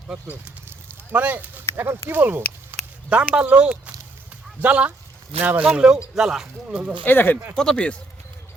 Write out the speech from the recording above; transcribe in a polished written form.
মানে এখন কি বলবো, দাম বাড়লেও জ্বালা, না। কমলেও জ্বালা। এই দেখেন কত পিস।